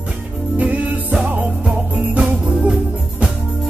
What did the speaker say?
It's all fork in the road.